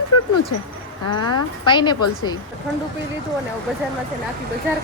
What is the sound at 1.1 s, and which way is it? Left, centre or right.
A woman's voice, centre.